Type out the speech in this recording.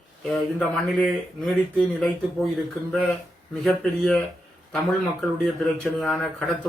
இந்த மண்ணிலே நீடித்து நிலைத்து போயிருக்கின்ற மிகப்பெரிய தமிழ் மக்களுடைய பிரச்சனையான கடத்தொழில்.